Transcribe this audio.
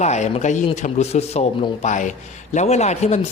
ไหร่มันก็ยิ่งชำรุดทรุดโทรมลงไป แล้วเวลาที่มัน